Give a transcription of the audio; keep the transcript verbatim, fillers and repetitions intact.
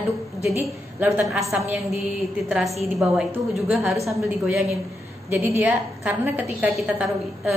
Jadi larutan asam yang dititrasi di bawah itu juga harus sambil digoyangin. Jadi dia karena ketika kita taruh e,